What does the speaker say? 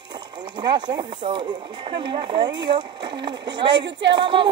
I mean, he's not a stranger, so it couldn't be that bad. Here you go. Here's your baby. You tell my mama.